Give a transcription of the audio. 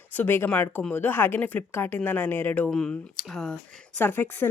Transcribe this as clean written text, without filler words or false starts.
So ಬೇಗ ಮಾಡ್ಕೊಬೋದು. ಹಾಗೆಯೇ ಫ್ಲಿಪ್ಕಾರ್ಟಿಂದ ನಾನು ಎರಡು ಸರ್ಫೆಕ್ಸೆಲ್.